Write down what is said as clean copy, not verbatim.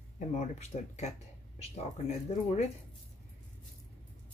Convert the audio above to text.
E marrim kështu këtë shtakën e drurit.